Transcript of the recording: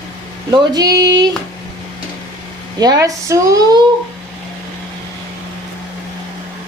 लो जी, Yesu.